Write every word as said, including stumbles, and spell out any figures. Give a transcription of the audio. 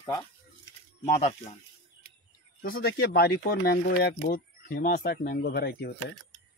का मादर प्लांट। दोस्तों देखिए, बारी फोर मैंगो एक बहुत फेमस एक मैंगो वैरायटी होता है।